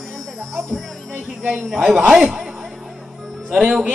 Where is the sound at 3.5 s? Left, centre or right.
Centre.